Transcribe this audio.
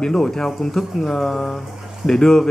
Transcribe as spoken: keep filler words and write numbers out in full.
Biến đổi theo công thức để đưa.